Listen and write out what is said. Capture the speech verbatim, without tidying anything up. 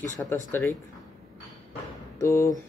কি সাতাশ তারিখ। তো।